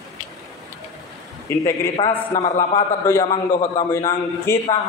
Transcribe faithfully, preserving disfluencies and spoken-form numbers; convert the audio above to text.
Integritas namar lapatat do yamang doho tamuinang kita.